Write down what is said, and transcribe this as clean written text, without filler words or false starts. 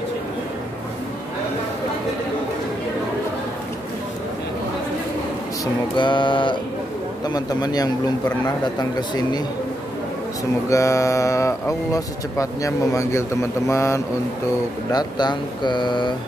Semoga teman-teman yang belum pernah datang ke sini, semoga Allah secepatnya memanggil teman-teman untuk datang ke